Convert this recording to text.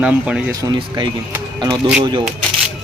નામ પણ છે સોની સ્કાય કિંગ. આનો દોરો જોવો.